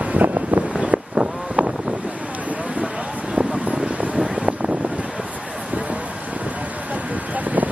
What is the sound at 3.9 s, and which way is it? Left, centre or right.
Vehicle, right.